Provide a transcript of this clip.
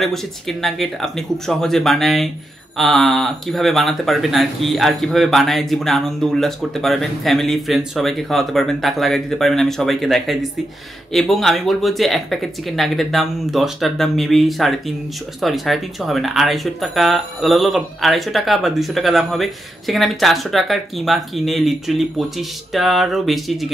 বসে chicken nugget আপনি খুব সহজে বানায় কিভাবে বানাতে পারবেন আর কি, আর কিভাবে বানায় জীবনে আনন্দ উল্লাস করতে পারবেন, ফ্যামিলি ফ্রেন্ডস সবাইকে খাওয়াতে পারবেন, তাক লাগাই দিতে পারবেন। আমি সবাইকে দেখাই দিচ্ছি। এবং আমি বলবো যে এক প্যাকেট চিকেন নাগেটের দাম 10টার দাম মেবি 350, সরি 350 হবে না, 250 টাকা, 250 টাকা বা 200 টাকা দাম হবে। সেখানে আমি 400 টাকার কিমা কিনে লিটারেলি 25টারও বেশি চিকেন।